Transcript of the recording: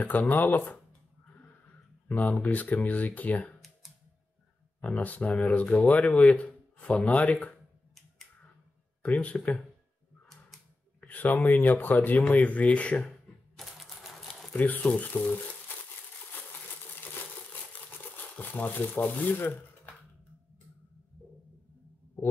Каналов на английском языке. Она с нами разговаривает. Фонарик. В принципе, самые необходимые вещи присутствуют. Посмотрю поближе.